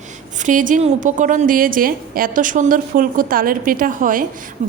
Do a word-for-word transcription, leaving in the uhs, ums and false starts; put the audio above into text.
Freezing উপকরণ দিয়ে যে এত সুন্দর ফুলকো তালের পিঠা হয়।